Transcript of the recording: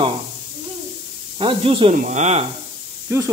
ஆ, juice வேணுமா? Juice.